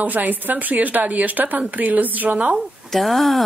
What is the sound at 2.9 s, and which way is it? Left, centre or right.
Speech, centre.